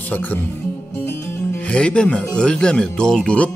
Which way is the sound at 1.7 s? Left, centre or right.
Centre.